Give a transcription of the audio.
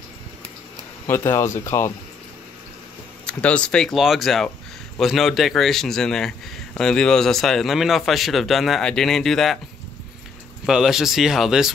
What the hell is it called? Those fake logs out with no decorations in there. I'm gonna leave those outside. Let me know if I should have done that. I didn't do that. But let's just see how this